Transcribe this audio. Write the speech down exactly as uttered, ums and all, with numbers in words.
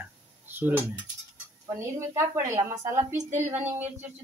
शुरू में। पनीर में का पड़ेला? मसाला पीस देले बानी, मिर्च उर्च।